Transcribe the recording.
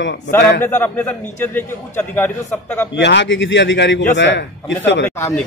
Sir हमने sir अपने sir नीचे लेके उच्च अधिकारी तो सब तक अपने यहाँ के किसी अधिकारी को बताया? किससे बताया?